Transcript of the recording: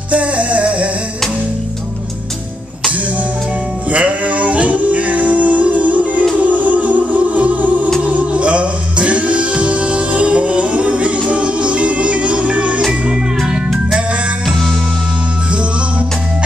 That do that woke you up this morning? And who?